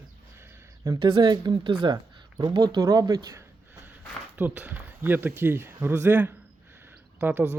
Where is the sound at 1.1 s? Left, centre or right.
Right.